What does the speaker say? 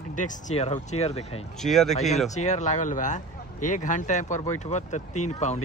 Desk chair हो, chair देखाई। Chair देखी लो। चेयर लागल बा, 1 घंटा पर बैठब त 3 पाउंड।